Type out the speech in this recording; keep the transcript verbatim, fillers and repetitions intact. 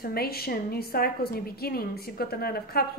Transformation, new cycles, new beginnings. You've got the Nine of Cups.